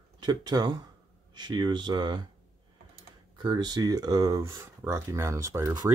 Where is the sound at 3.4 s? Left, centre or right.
Centre.